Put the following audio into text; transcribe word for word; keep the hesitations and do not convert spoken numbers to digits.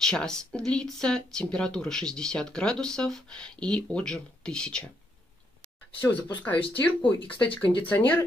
Час длится, температура шестьдесят градусов и отжим тысяча. Все, запускаю стирку. И, кстати, кондиционер.